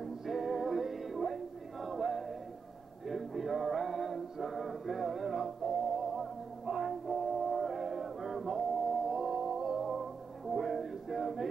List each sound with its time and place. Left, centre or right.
0.0 s music: centre
5.7 s music: centre